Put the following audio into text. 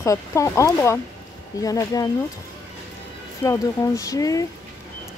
Pan ambre. Il y en avait un autre. Fleur d'oranger.